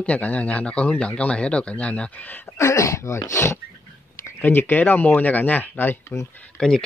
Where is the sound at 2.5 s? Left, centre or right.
Left.